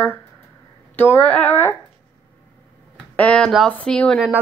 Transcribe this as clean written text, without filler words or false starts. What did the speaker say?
Dora error. And I'll see you in another.